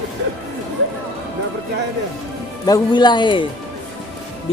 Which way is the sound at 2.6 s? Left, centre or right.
Centre.